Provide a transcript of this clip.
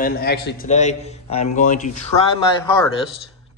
And actually today, I'm going to try my hardest.